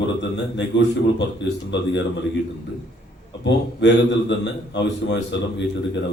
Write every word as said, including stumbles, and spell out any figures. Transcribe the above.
അതുപോലെ തന്നെ നെഗോഷ്യബിൾ പർച്ചേസിനുള്ള അധികാരം നൽകിയിട്ടുണ്ട്. അപ്പോൾ വേഗത്തിൽ തന്നെ ആവശ്യമായ സ്ഥലം ഏറ്റെടുക്കാൻ.